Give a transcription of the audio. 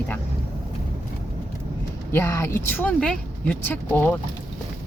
야, 이 추운데 유채꽃.